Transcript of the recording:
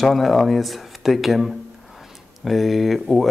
On jest wtykiem.